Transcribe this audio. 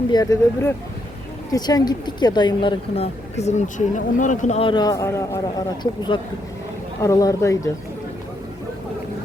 Bir yerde de öbürü geçen gittik ya dayımların kına, kızının şeyine. Onların kına ara ara ara ara çok uzak aralardaydı.